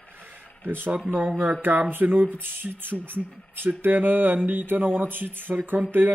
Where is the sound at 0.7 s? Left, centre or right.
Right.